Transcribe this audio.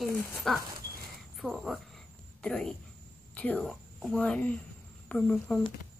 In 5, 4, 3, 2, 1. Boom, boom, boom.